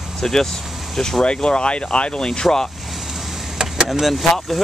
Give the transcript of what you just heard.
So just regular idling truck. And then pop the hood.